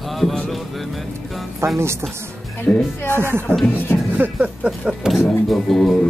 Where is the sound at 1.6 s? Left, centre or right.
Right.